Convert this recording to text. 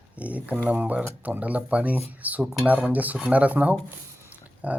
एक नंबर, तोंडाला पाणी सुटणार म्हणजे सुटणारच ना हो.